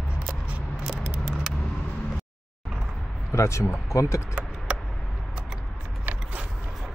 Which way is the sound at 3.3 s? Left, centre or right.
Left.